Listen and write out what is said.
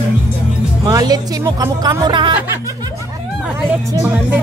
Mga litsi mo, kamo-kamo ra ha. Mga leche.